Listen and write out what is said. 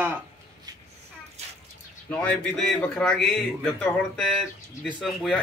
ᱱᱚᱜᱼᱚᱭ ᱵᱤᱫᱟᱹᱭ ᱵᱟᱠᱷᱨᱟ ᱜᱮ ᱡᱚᱛᱚ ᱦᱚᱲᱛᱮ ᱫᱤᱥᱚᱢ ᱵᱚᱭᱦᱟ।